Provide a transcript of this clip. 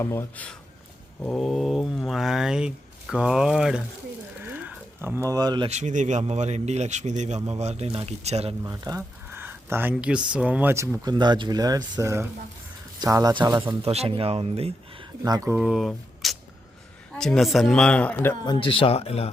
అమ్మవారు. ఓ my God, అమ్మవారు లక్ష్మీదేవి అమ్మవారు, ఎండి లక్ష్మీదేవి అమ్మవారిని నాకు ఇచ్చారనమాట. Thank you so much Mukunda jewellers. చాలా చాలా సంతోషంగా ఉంది నాకు. చిన్న సన్మానం అంటే మంచి ఇలా.